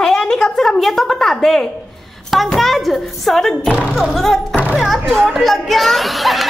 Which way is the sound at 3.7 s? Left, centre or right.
Centre.